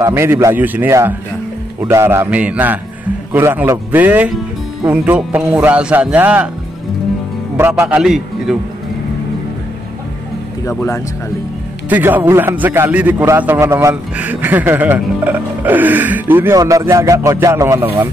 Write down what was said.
Rame di Belayu sini ya. Udah rame. Nah, kurang lebih untuk pengurasannya berapa kali itu? 3 bulan sekali. 3 bulan sekali dikuras teman-teman. Ini ownernya agak kocak teman-teman.